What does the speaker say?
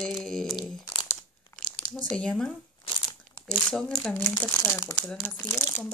De, ¿cómo se llaman? Son herramientas para porcelana fría, son